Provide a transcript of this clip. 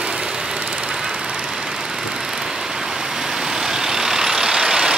(no speech)